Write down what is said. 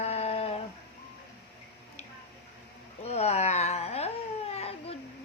Wow, good.